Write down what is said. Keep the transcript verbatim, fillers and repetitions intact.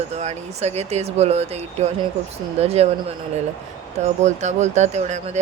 होतो आणि सगळे तेच बोलत होते, किट्टी मावशीने खूप सुंदर जेवण बनवलेलं. तर बोलता बोलता तेवढ्यामध्ये.